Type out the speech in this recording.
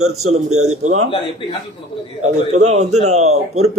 கருத்து சொல்ல முடியாது. இப்போதான் வந்து நான் பொறுப்பு.